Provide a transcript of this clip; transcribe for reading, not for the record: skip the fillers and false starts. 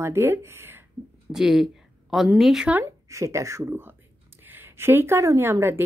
আমাদের যে অন্বেষণ সেটা শুরু হবে। সেই কারণে আমরা।